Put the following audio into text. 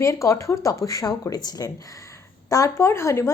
কঠোর তপস্যাও করেছিলেন। তারপর হনুমান।